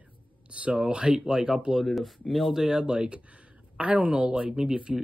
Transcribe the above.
So I like uploaded a Mailday had like, I don't know, like maybe a few,